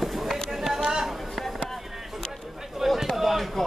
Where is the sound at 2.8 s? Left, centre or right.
Centre.